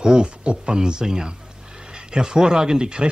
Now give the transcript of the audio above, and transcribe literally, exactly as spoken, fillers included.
Hofopernsänger. Hervorragende Kräfte.